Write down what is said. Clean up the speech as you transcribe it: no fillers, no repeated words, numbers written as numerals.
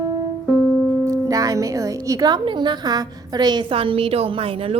ได้ไหมเอ่ย อีกรอบหนึ่งนะคะ เรซอนมีโดใหม่นะลูก